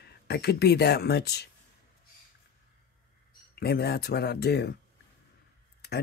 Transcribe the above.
I could be that much. Maybe that's what I'll do. I